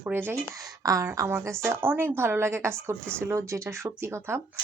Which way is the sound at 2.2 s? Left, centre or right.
Right.